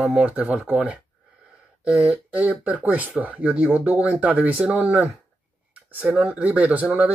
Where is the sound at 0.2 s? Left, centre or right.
Right.